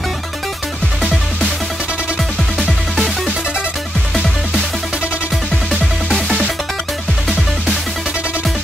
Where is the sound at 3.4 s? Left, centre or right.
Centre.